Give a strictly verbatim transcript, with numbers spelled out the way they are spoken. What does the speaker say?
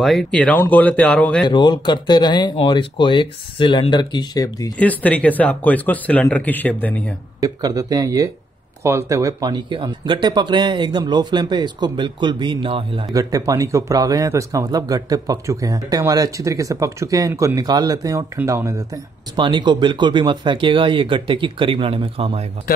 ये राउंड गोले तैयार हो गए। रोल करते रहें और इसको एक सिलेंडर की शेप दीजिए। इस तरीके से आपको इसको सिलेंडर की शेप देनी है। डिप कर देते हैं ये खौलते हुए पानी के अंदर। गट्टे पक रहे हैं एकदम लो फ्लेम पे, इसको बिल्कुल भी ना हिलाएं। गट्टे पानी के ऊपर आ गए हैं तो इसका मतलब गट्टे पक चुके हैं। गट्टे हमारे अच्छी तरीके से पक चुके हैं, इनको निकाल लेते हैं और ठंडा होने देते हैं। इस पानी को बिल्कुल भी मत फेंकिएगा, ये गट्टे की करी बनाने में काम आएगा।